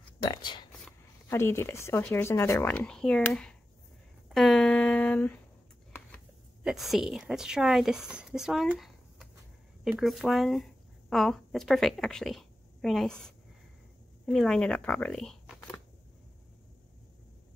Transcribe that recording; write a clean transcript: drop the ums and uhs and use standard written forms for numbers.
But how do you do this? Oh, here's another one here. Let's see. Let's try this one. The group one. Oh, that's perfect, actually. Very nice. Let me line it up properly.